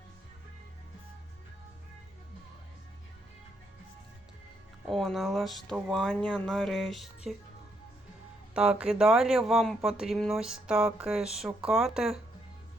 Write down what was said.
О, налаштування нарешті. Так, і далі вам потрібно ось так шукати.